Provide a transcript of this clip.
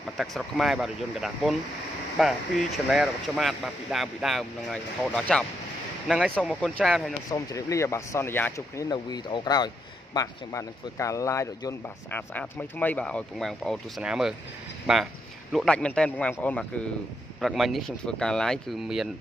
បាទទឹកស្រុកខ្មែរបាទរថយន្តក្រដាសពន្ធបាទពី Channel របស់ខ្ញុំបាទពីដើមហ្នឹងហើយរហូតដល់ចប់ហ្នឹងហើយសូមអរគុណច្រើនហើយនឹងសូមជម្រាបលាបាទសន្យាជួបគ្នានៅវីដេអូក្រោយបាទខ្ញុំបាទនឹងធ្វើការ live រថយន្តបាទស្អាតស្អាតថ្មីថ្មីបាទឲ្យពុកម៉ែបងប្អូនទស្សនាមើលបាទលក់ដាច់មែនតើពុកម៉ែបងប្អូនបាទគឺព្រឹកមិញនេះខ្ញុំធ្វើការ live គឺមាន។